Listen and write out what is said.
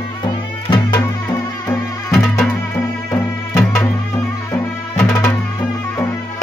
(no speech)